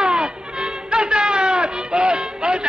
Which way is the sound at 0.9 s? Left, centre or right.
Right.